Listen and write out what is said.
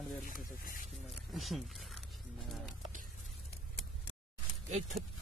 చిన్నగా.